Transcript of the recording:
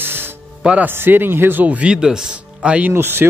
Para serem resolvidas aí no seu.